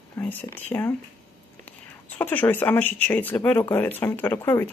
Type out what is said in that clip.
აი ესეთია. სხვათა შორის ამაშიც შეიძლება რომ გარეცხო, იმიტომ რომ ქვევით.